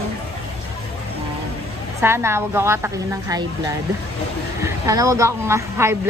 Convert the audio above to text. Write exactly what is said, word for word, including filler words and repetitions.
Sana wag ako atakihin ng high blood. Sana wag ako high blood.